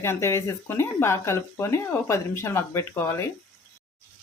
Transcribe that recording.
అంతా వేసేసుకుని బాగా కలుపుకొని ఓ 10 నిమిషాలు మగ్గబెట్టుకోవాలి.